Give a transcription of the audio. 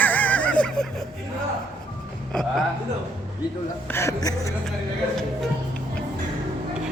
Ah, dito lang.